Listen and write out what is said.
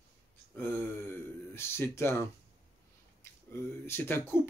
C'est un couple.